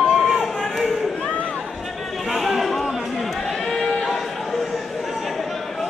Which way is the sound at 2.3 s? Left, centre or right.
Centre.